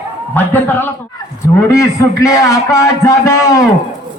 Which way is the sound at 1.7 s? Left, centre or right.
Centre.